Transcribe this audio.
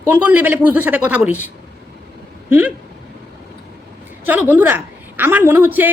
কোন কোন লেভেলে পুরুষদের সাথে কথা বলিস? চলো বন্ধুরা, আমার মনে হচ্ছে।